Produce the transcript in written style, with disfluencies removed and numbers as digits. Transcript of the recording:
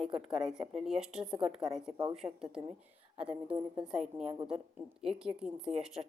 Cut करायचे आपल्याला, एक्स्ट्राचं cut करायचे. पाहू शकता तुम्ही. आता मी दोन्ही पण साईडने अगोदर 1-1 इंच एक्स्ट्रा.